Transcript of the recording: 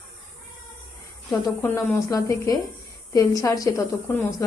যতক্ষণ না মশলা থেকে তেল ছাড়ছে ততক্ষণ মশলা।